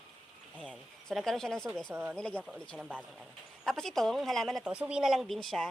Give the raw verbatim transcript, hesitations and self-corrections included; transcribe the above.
Ayan. So, nagkaroon siya ng suwi. So, nilagyan ko ulit siya ng bagong ano. Tapos itong halaman na to, suwi na lang din siya.